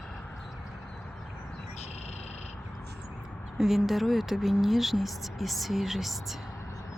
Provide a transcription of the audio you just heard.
Він дарує тобі ніжність і свіжість.